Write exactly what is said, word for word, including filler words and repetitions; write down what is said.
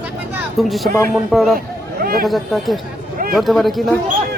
তুমজিসে ব্রাহ্মণপাড়া, দেখা যাক তাকে ধরতে পারে কিনা।